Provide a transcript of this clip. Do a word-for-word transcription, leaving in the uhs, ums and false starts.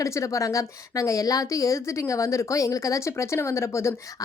அடிச்சிட போறாங்க. நாங்கள் எல்லாத்தையும் எதிர்த்துட்டு இங்கே வந்திருக்கோம், எங்களுக்கு ஏதாச்சும் பிரச்சனை வந்துட போதும்.